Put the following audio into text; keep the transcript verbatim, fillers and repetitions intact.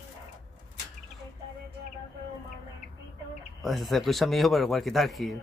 Se escucha mi hijo por el walkie-talkie.